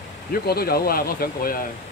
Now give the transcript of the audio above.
如果過到就好啊，我想過去啊。